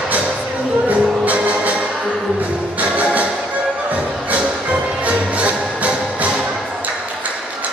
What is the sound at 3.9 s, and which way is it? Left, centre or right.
Music, right.